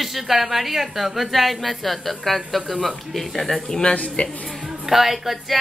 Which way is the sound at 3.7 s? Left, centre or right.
Left.